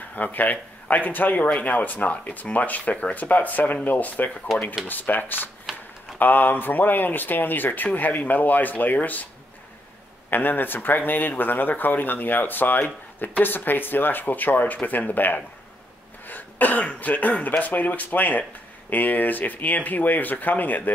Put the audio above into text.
Okay, I can tell you right now it's not. It's much thicker. It's about 7 mils thick according to the specs. From what I understand, these are two heavy metalized layers, and then it's impregnated with another coating on the outside that dissipates the electrical charge within the bag. The best way to explain it is if EMP waves are coming at